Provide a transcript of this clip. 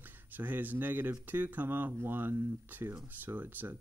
So here's negative 2 comma 1, 2. So it's a